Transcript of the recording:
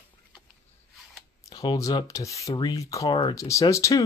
Holds up to 3 cards. It says 2,